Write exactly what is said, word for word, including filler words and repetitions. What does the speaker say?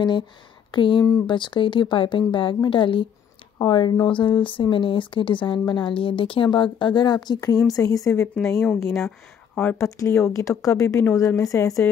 मैंने क्रीम बच गई थी, पाइपिंग बैग में डाली और नोज़ल से मैंने इसके डिज़ाइन बना लिए। देखिए अब अगर आपकी क्रीम सही से विप नहीं होगी ना और पतली होगी तो कभी भी नोज़ल में से ऐसे।